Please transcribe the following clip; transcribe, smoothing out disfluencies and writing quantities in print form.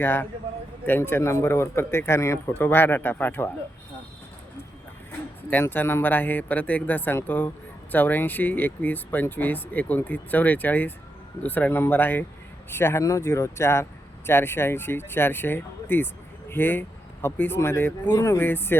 घ्या. त्यांच्या नंबरवर प्रत्येकाने फोटो बायोडाटा पाठवा. त्यांचा नंबर आहे, परत एकदा सांगतो, 8421252944. दुसरा नंबर आहे 9604480430. हे ऑफिसमध्ये पूर्ण वेळ सेवा.